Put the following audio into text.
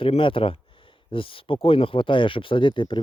3 метри. Спокійно вистачає, щоб садити.